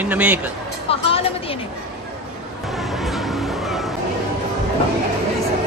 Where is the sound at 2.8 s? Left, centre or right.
Centre.